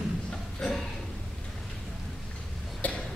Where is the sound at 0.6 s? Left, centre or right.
Centre.